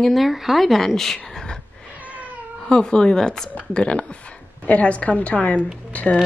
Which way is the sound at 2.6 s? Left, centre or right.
Centre.